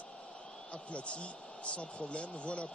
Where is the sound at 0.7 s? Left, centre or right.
Left.